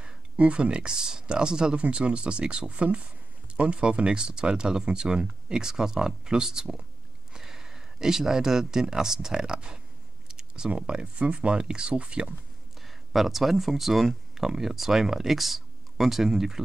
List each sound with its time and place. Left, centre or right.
0.0 s speech: right
10.2 s a sound: centre
10.9 s speech: centre
12.8 s speech: centre